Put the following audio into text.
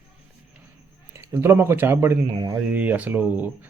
ఇంతలో మాకు చేప పడింది మామ. అది అసలు.